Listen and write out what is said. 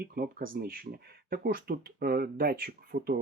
Кнопка знищення. Також тут датчик.